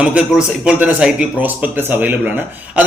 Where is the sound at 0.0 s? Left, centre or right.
Centre.